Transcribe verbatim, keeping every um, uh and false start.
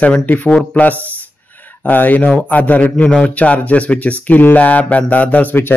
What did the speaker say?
seventy-four plus uh, you know other you know charges, which is skill lab and the others which I